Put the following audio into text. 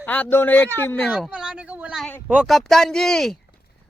आप दोनों एक टीम में हो। को बोला है। वो कप्तान जी।